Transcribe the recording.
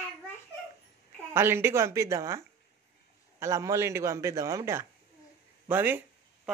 వాళ్ళ ఇంటికి పంపిద్దామా? వాళ్ళ అమ్మ వాళ్ళ ఇంటికి పంపిద్దామా బిడ్డ? బావి.